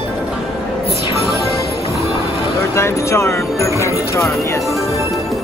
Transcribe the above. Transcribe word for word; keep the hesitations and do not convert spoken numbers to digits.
Third time the charm, third time the charm, yes.